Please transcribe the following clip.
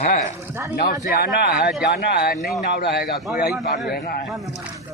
है, नाव से आना है जाना है, नहीं नाव रहेगा तो यही पार रहना है।